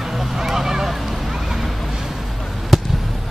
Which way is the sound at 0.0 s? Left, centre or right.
Centre.